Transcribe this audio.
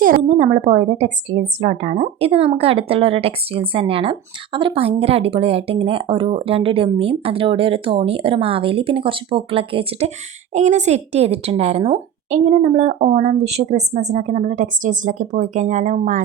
പിന്നെ നമ്മൾ പോയത് ടെക്സ്റ്റൈൽസിലോട്ടാണ്. ഇത് നമുക്ക് അടുത്തുള്ള ഒരു ടെക്സ്റ്റൈൽസ് തന്നെയാണ്. അവർ ഭയങ്കര അടിപൊളിയായിട്ട് ഇങ്ങനെ ഒരു രണ്ട് ഡമ്മിയും അതിലൂടെ ഒരു തോണി, ഒരു മാവേലി, പിന്നെ കുറച്ച് പൂക്കളൊക്കെ വെച്ചിട്ട് ഇങ്ങനെ സെറ്റ് ചെയ്തിട്ടുണ്ടായിരുന്നു. ഇങ്ങനെ നമ്മൾ ഓണം, വിഷു, ക്രിസ്മസിനൊക്കെ നമ്മൾ ടെക്സ്റ്റൈൽസിലൊക്കെ പോയി കഴിഞ്ഞാൽ.